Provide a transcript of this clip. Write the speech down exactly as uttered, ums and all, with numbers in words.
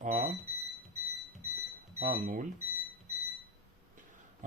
А, А нуль.